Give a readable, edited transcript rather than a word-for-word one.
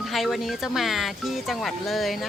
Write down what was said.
ไทยวันนี้จะมาที่จังหวัดเลยนะ